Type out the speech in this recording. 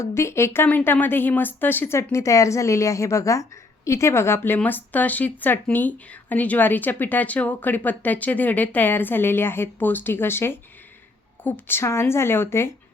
अगदी एका मिनिटामध्ये ही मस्त अशी चटणी तयार झालेली आहे बघा. इथे बघा आपले मस्त अशी चटणी आणि ज्वारीच्या पिठाचे व कढीपत्त्याचे धिरडे तयार झालेले आहेत, पौष्टिक असे खूप छान झाले होते.